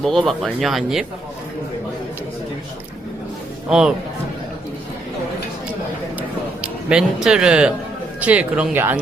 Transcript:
먹어봤거든요, 한 입. 멘트를 칠 그런 게 안.